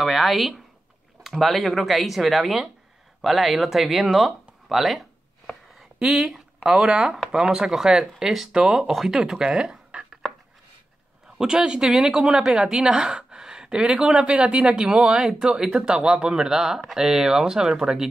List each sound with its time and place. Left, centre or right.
0.0 s speech: centre
8.5 s speech: centre
11.3 s a woman's voice: centre